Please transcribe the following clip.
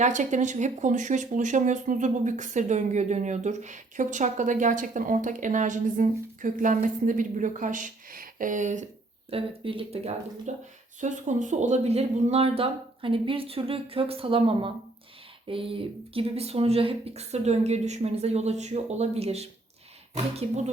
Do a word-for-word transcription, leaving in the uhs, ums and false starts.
Gerçekten hiç hep konuşuyor, hiç buluşamıyorsunuzdur. Bu bir kısır döngüye dönüyordur. Kök çakrada gerçekten ortak enerjinizin köklenmesinde bir blokaj. E, evet, birlikte geldi burada. Söz konusu olabilir. Bunlar da hani bir türlü kök salamama e, gibi bir sonuca hep bir kısır döngüye düşmenize yol açıyor olabilir. Peki bu